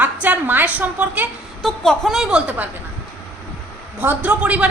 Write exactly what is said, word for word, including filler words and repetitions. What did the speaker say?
বাচ্চার মায়ের সম্পর্কে তো কখনোই বলতে পারবে না। ভদ্র পরিবার।